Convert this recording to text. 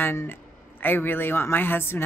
And I really want my husband